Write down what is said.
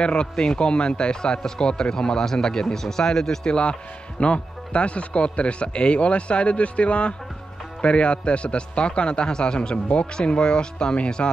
Kerrottiin kommenteissa, että skootterit hommataan sen takia, että niissä on säilytystilaa. No, tässä skootterissa ei ole säilytystilaa. Periaatteessa tässä takana tähän saa semmoisen boksin voi ostaa, mihin saa.